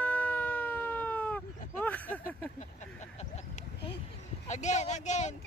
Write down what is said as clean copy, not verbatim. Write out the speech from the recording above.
Again, again.